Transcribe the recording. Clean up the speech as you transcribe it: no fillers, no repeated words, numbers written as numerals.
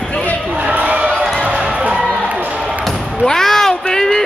Wow, baby!